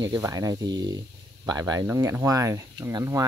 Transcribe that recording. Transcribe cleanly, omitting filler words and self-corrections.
Cái vải này thì vải nó nghẹn hoa này, nó ngắn hoa.